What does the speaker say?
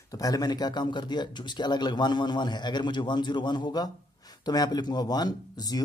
तो पहले मैंने क्या काम कर दिया, जो इसके अलग अलग 1 1 1 है, अगर मुझे 1 0 1 होगा तो मैं यहाँ पे लिखूंगा 1 0।